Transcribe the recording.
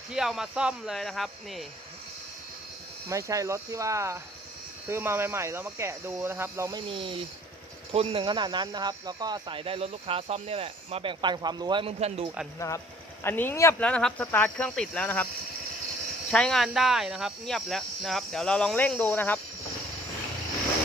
ที่เอามาซ่อมเลยนะครับ นี่ ไม่ใช่รถที่ว่า ซื้อมาใหม่ๆแล้วมาแกะดูนะครับ เราไม่มี ทุนหนึ่งขนาดนั้นนะครับแล้วก็ใส่ได้รถลูกค้าซ่อมนี่แหละมาแบ่งปันความรู้ให้เพื่อนๆดูกันนะครับ อันนี้เงียบแล้วนะครับสตาร์ทเครื่องติดแล้วนะครับ ใช้งานได้นะครับ เงียบแล้วนะครับ เดี๋ยวเราลองเร่งดูนะครับ